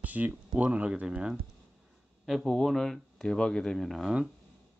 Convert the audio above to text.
G1을 하게 되면 F1을 대입하게 되면은.